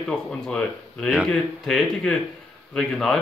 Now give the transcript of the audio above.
Durch unsere rege, tätige Regional.